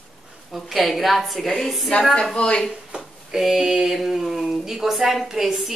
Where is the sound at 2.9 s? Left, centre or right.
Centre.